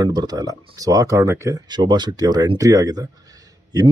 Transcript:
ಕಂಡು ಬರ್ತಾ ಇಲ್ಲ. ಸೊ ಆ ಕಾರಣಕ್ಕೆ ಶೋಭಾ ಶೆಟ್ಟಿ ಅವರ ಎಂಟ್ರಿ ಆಗಿದೆ.